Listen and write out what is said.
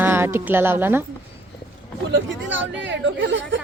हा, टिकला लावला ना. फुलं किती लावली डोक्याला.